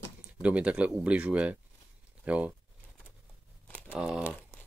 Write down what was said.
kdo mi takhle ubližuje, jo. A